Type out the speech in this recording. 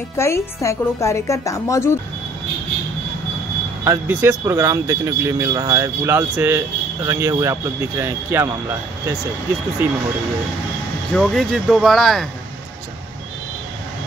कई सैकड़ों कार्यकर्ता मौजूद। आज विशेष प्रोग्राम देखने के लिए मिल रहा है, गुलाल से रंगे हुए आप लोग दिख रहे हैं, क्या मामला है, कैसे, किस खुशी में हो रही है? योगी जी दोबारा आए हैं। अच्छा।